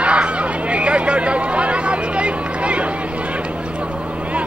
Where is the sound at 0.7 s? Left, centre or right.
Right.